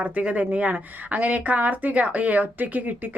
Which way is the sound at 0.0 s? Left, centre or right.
Right.